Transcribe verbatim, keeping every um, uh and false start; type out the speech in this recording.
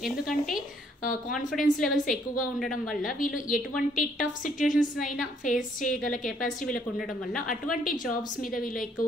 ఎందుకంటే confidence levels ఎక్కువగా ఉండడం వల్ల వీళ్ళు ఎటువంటి టఫ్ సిచ్యువేషన్స్ అయినా ఫేస్ చేయగల కెపాసిటీ వీళ్ళకు ఉండడం వల్ల అటువంటి జాబ్స్ మీద వీళ్ళు ఎక్కువ.